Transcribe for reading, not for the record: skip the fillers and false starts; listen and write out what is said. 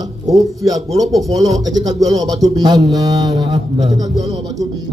Òun fi àgbò rọ́pò fún Ọlọ́run. Ẹ jẹ́ ká gbé Ọlọ́run ọba tóbi. Allahu akbar. Ẹ jẹ́ ká gbé Ọlọ́run ọba tóbi.